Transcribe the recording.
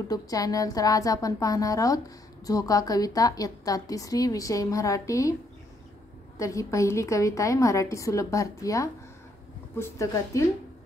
YouTube channel. तर आज आपण पाहणार आहोत झोका कविता, इयत्ता तिसरी, विषय मराठी. तर ही पहिली कविता आहे मराठी सुलभ भारती या पुस्तकातील.